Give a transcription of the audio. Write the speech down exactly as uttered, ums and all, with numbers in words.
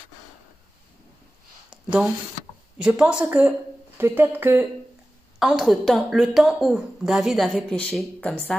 Donc, je pense que peut-être que entre-temps, le temps où David avait péché comme ça,